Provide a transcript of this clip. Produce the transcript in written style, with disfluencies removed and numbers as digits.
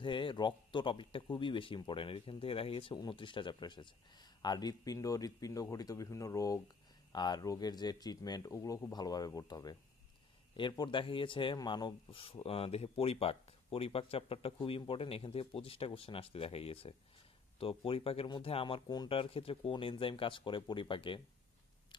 রক্ত টপিকটা খুবই বেশি ইম্পর্টেন্ট, এখান থেকে দেখা গেছে 29টা চ্যাপ্টার এসেছে। আর হৃৎপিণ্ড, হৃৎপিণ্ড ঘটিত বিভিন্ন রোগ আর রোগের যে ট্রিটমেন্ট, ওগুলো খুব ভালোভাবে পড়তে হবে। এরপর দেখা গিয়েছে মানব দেহে পরিপাক, পরিপাক চ্যাপ্টারটা খুবই ইম্পর্টেন্ট, এখান থেকে 25টা কোশ্চেন আসতে দেখা গিয়েছে। তো পরিপাকের মধ্যে আমার কোনটার ক্ষেত্রে কোন এনজাইম কাজ করে পরিপাকে,